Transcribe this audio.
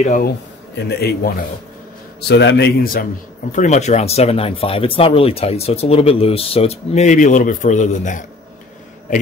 And the 810. So that means I'm pretty much around 795. It's not really tight, so it's a little bit loose, so it's maybe a little bit further than that.